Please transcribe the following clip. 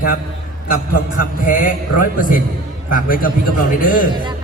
ครับ กับทองคำแท้100%ฝากไว้กับพี่กำลังเด้อ